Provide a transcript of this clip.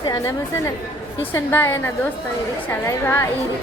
અને અમે છે ને કિશનભાઈ એના દોસ્તોની રિક્ષા લાવ્યા. એ.